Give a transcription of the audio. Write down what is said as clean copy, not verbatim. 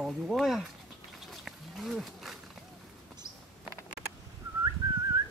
Aqjox ghawr ya.